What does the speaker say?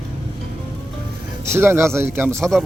시장 가서 이렇게 한번 사다.